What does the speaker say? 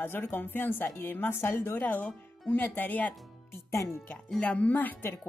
Mayor confianza y de más sal dorado, una tarea titánica, la Master.